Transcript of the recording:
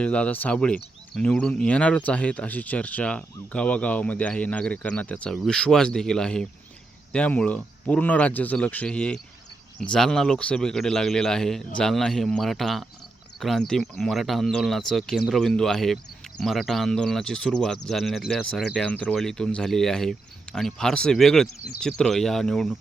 दादा साबळे निवडून येणारच आहेत अशी चर्चा गावागावामध्ये आहे. नागरिकांना त्याचा विश्वास देखील आहे. त्यामुळं पूर्ण राज्याचं लक्ष हे जालना लोकसभेकडे लागलेलं आहे. जालना हे मराठा क्रांती, मराठा आंदोलनाचं केंद्रबिंदू आहे. मराठा आंदोलनाची सुरुवात जालन्यातल्या सराटी आंतरवालीतून झालेली आहे आणि फारसं वेगळं चित्र या निवडणूक.